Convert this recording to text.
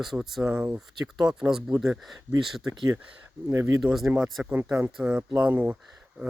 Підписуватися в TikTok. У нас буде більше такі відео зніматися, контент плану.